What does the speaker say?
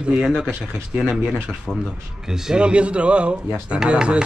Pidiendo que se gestionen bien esos fondos. Que sí. Que hagan bien su trabajo. Ya está, nada más.